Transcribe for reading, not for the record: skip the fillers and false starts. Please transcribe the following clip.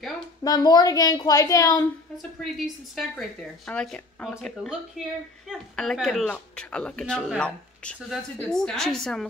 Go. My Mortigan, quiet down. That's a pretty decent stack right there. I like it. I'll take a look here. Yeah, I like it a lot. I like it a lot. So that's a good stack. Jeez, I almost